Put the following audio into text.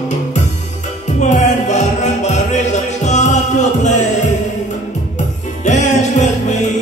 When marimba rhythm start to play, dance with me.